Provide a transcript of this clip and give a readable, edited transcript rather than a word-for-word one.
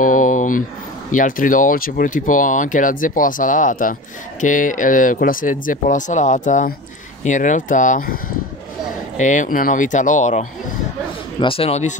Gli altri dolci, pure tipo anche la zeppola salata, che quella zeppola salata in realtà è una novità loro, ma se no di